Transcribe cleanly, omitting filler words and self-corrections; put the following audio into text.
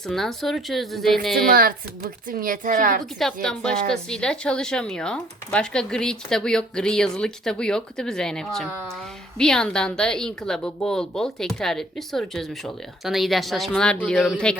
Soru çözdü Zeynep. Bıktım artık, bıktım, yeter artık. Çünkü bu kitaptan yeter. Başkasıyla çalışamıyor. Başka gri kitabı yok, gri yazılı kitabı yok, değil mi Zeynep'ciğim? Aa. Bir yandan da İnkılabı bol bol tekrar etmiş, soru çözmüş oluyor. Sana iyi ders çalışmalar diliyorum. Mutlu değilim.